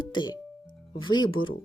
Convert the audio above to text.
Вибору.